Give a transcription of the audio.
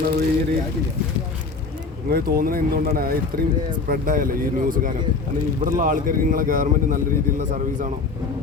ഈ ഒരു നിങ്ങൾക്ക് തോന്നുന്നത് എന്തുകൊണ്ടാണ് ഇത്രയും സ്പ്രെഡായല്ലോ ഈ ന്യൂസ്? കാരണം ഇവിടെയുള്ള ആൾക്കാർക്ക് നിങ്ങളെ ഗവൺമെൻറ് നല്ല രീതിയിലുള്ള സർവീസാണോ?